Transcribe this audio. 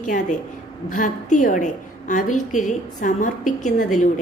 ഭക്തിയോടെ അവിൽക്കിഴി സമർപ്പിക്കുന്നതിലൂടെ.